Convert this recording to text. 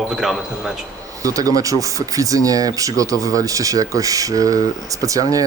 Wygramy ten mecz. Do tego meczu w Kwidzynie przygotowywaliście się jakoś specjalnie?